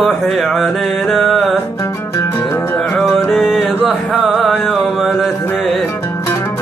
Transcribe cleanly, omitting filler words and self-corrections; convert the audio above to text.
روحي علينا عوني ضحى يوم الاثنين.